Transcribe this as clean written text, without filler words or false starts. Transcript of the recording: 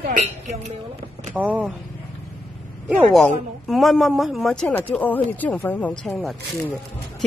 個係醬料咯。哦，呢個黃唔係青辣椒，哦，佢哋豬紅粉放青辣椒嘅。